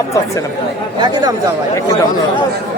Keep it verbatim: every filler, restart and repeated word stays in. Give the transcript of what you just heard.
চাচ্ছেন আপনি? একই দাম যা ভাই। একই দাম।